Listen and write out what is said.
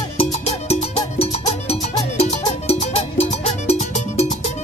(no speech)